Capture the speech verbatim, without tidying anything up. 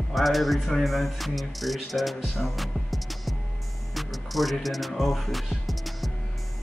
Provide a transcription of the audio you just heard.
Why every twenty nineteen freestyle sound like it recorded in an office?